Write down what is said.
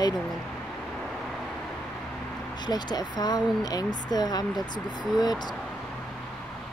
Schlechte Erfahrungen, Ängste haben dazu geführt,